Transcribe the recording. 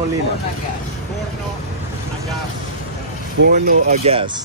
Forno a gas. Forno a gas.